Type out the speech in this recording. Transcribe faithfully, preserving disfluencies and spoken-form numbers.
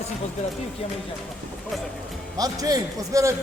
Pozbiera piłki, a my idziemy. Marcin, pozbieraj.